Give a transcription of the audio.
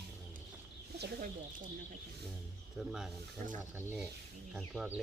แล้วก็บ่ค่อยบอกคนนะพระอาจารย์ แม่นส่วนมากกันคนมากกันนี่กันพวก